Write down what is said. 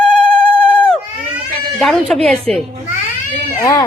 দারুণ ছবি আছে। হ্যাঁ।